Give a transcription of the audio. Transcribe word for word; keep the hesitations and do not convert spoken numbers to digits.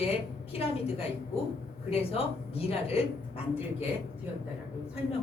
피라미드가 있고 그래서 미라를 만들게 되었다라고 설명.